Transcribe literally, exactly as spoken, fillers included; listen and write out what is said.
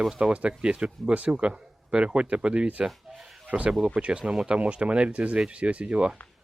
Осталось так, як є. Тут буде ссылка. Переходьте, подивіться, що все було по-чесному. Там можете мене лицезреть, всі ці діла.